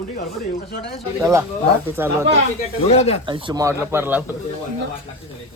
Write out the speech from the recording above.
चला, पार्टी चालू होता. आयुष्य मावटला परला.